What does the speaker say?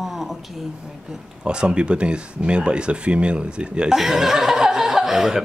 Okay, very good. Or some people think it's male, but it's a female. Is it? Yeah, it's a ever.